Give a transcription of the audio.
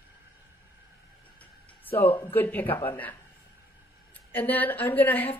So good pickup on that. And then I'm going to have